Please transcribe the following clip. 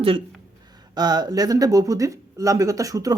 যে লেজেন্ড্রে বহুপদীর লাম্বিকতার সূত্র।